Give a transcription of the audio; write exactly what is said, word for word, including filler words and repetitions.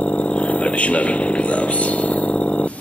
Additional reserves.